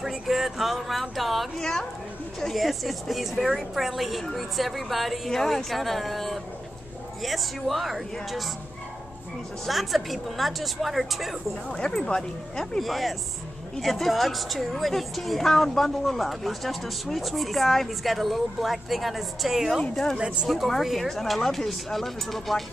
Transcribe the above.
Pretty good all-around dog. Yeah. Yes, he's very friendly. He greets everybody. You know, he kind of. Yes, you are. You're just He's a lots of people, not just one or two. No, everybody, everybody. Yes. and He's a dogs too. And 15-pound bundle of love. He's just a sweet, sweet guy. He's got a little black thing on his tail. Yeah, he does. Let's look over here. And I love his little black.